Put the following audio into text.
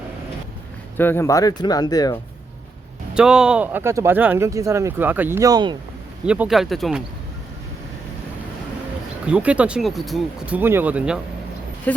제가 그냥 말을 들으면 안 돼요. 저 아까 저 마지막 안경 낀 사람이 그 아까 인형 뽑기 할 때 좀 그 욕했던 친구 그 두 분이거든요.